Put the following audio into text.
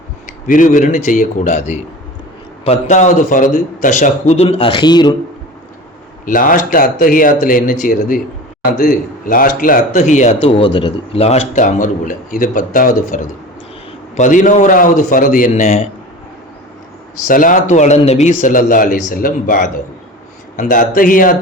விறுவிறுன்னு செய்யக்கூடாது. 10வது ஃபரது தஷஹுதுன் அஹீருன். லாஸ்ட் அத்தஹியாத்தில் என்ன செய்கிறது? அது லாஸ்ட்டில் அத்தஹியாத்து ஓதுறது, லாஸ்ட் அமர்வுல. இது 10வது ஃபரது. 11வது ஃபரது என்ன? சலாத்து அலன் நபி ஸல்லல்லாஹு அலைஹி வஸல்லம் பாதஹு. அந்த அத்தஹியாத்.